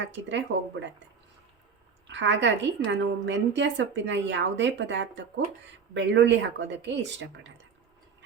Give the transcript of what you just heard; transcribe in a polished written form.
ಹಾಕಿದರೆ ಹೋಗ್ಬಿಡತ್ತೆ. ಹಾಗಾಗಿ ನಾನು ಮೆಂತ್ಯ ಸೊಪ್ಪಿನ ಯಾವುದೇ ಪದಾರ್ಥಕ್ಕೂ ಬೆಳ್ಳುಳ್ಳಿ ಹಾಕೋದಕ್ಕೆ ಇಷ್ಟಪಡಲ್ಲ.